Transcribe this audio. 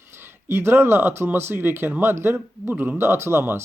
İdrarla atılması gereken maddeler bu durumda atılamaz.